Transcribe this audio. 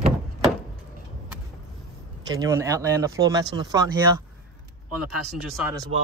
Genuine Outlander floor mats on the front here, on the passenger side as well.